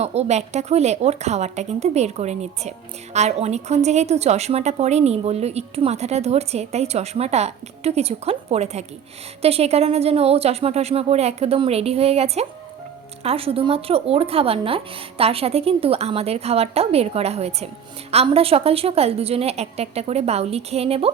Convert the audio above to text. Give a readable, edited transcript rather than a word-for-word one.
ও ব্যাগটা খুলে ওর খাবারটা কিন্তু বের করে নিচ্ছে। আর অনেকক্ষণ যেহেতু চশমাটা পরেনি, বলল একটু মাথাটা ধরছে, তাই চশমাটা একটু কিছুক্ষণ পরে থাকি। তো সেই কারণের জন্য ও চশমা টশমা পরে একদম রেডি হয়ে গেছে। আর শুধুমাত্র ওর খাবার নয়, তার সাথে কিন্তু আমাদের খাবারটাও বের করা হয়েছে। আমরা সকাল সকাল দুজনে একটা একটা করে বাউলি খেয়ে নেব।